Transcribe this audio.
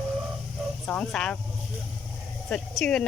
สองสาว สดชื่น